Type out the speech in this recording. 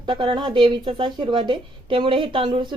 कारण हा देवीचाच आशीर्वाद आहे, त्यामुळे हे तांदूळ.